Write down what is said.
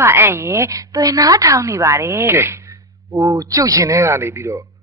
အန့်ရဲ့တွေ့နာထောင်နေပါတယ် ကဲဟိုကျုပ်ရှင်ထဲကနေပြီးတော့။